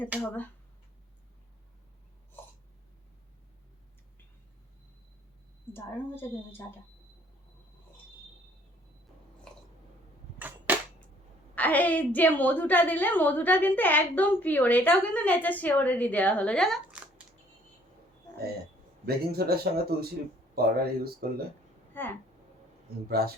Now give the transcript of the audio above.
খেতে হবে। দারুণ হয়েছে কিন্তু চাটা। আর এই যে মধুটা দিলে, মধুটা কিন্তু একদম পিওর, এটাও কিন্তু নেচার শিওরেরই দেওয়া হলো, জানো? হ্যাঁ, বেকিং সোডার সঙ্গে তুলসীর পাউডার ইউজ করলে হ্যাঁ ব্রাশ।